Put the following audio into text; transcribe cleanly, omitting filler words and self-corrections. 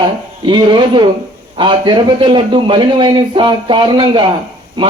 ఈరోజు ఆ తిరుపతి లడ్డు మలినమైన కారణంగా.